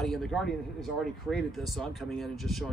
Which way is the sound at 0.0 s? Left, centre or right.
Centre.